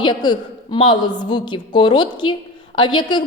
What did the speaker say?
В яких мало звуків короткі, а в яких